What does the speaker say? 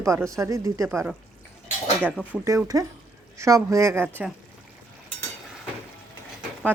পারো, সরি, দিতে পারো। এই দেখো ফুটে উঠে সব হয়ে গেছে।